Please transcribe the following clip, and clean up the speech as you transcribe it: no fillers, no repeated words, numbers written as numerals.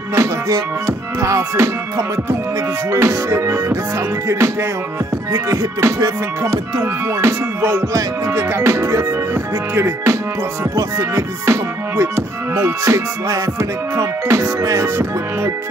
Another hit, powerful, coming through, niggas real shit. That's how we get it down. Nigga hit the piff and coming through 1, 2, roll that. Nigga got the gift and get it. Bust it, bust it, niggas come with more chicks laughing and come through smashing with more.